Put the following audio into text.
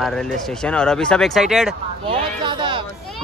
Railway station. और अभी सब एक्साइटेड? बहुत ज्यादा।